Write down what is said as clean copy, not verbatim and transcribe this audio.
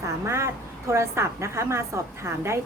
สามารถโทรศัพท์นะคะมาสอบถามได้